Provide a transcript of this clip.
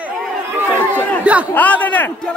ആ തന്നെ.